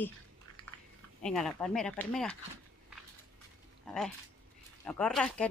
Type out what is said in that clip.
Venga, la palmera, palmera. A ver, no corras, que